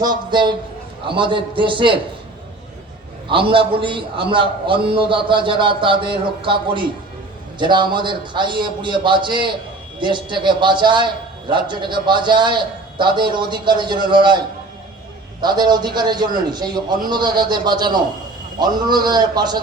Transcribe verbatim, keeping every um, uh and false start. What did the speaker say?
কৃষকদের আমাদের দেশের, আমরা বলি আমরা অন্নদাতা যারা তাদের রক্ষা করি, যারা আমাদের খাইয়ে পুড়িয়ে বাঁচে, দেশটাকে বাঁচায়, রাজ্যটাকে বাঁচায়, তাদের অধিকারের জন্য লড়াই, তাদের অধিকারের জন্য সেই অন্নদাতাদের বাঁচানো, অন্নদাতাদের পাশে।